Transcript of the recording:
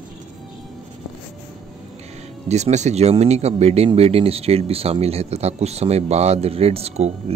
जिसमें से जर्मनी का Baden Baden state भी शामिल है तथा कुछ समय बाद रेड्स को।